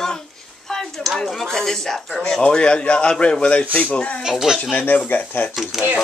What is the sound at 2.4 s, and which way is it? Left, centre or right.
Speech, left.